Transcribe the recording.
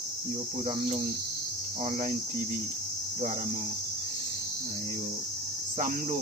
यो पुदामलुङ online टिभीद्वारा म यो साम्लो।